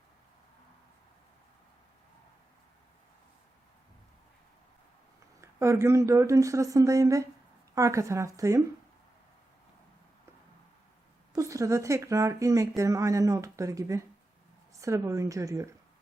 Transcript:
Örgümün dördüncü sırasındayım ve arka taraftayım. Bu sırada tekrar ilmeklerimi aynen oldukları gibi sıra boyunca örüyorum.